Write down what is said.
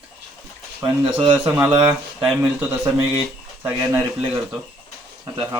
पण जसं जसं मला टाईम मिळतो तसं मी सगळ्यांना रिप्लाय करतो. आता हा.